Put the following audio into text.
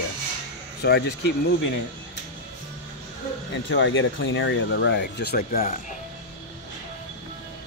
So I just keep moving it until I get a clean area of the rag, just like that.